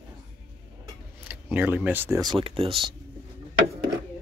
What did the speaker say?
Nearly missed this. Look at this.